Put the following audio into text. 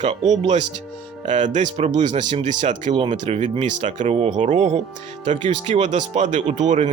Область, десь приблизно 70 кілометрів від міста Кривого Рогу. Токівські водоспади утворені